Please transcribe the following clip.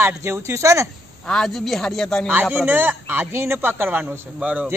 8 જેવું થયું છે ને. આજે બી હારી હતા. આજે ને પકડવાનો છે. બરોબર.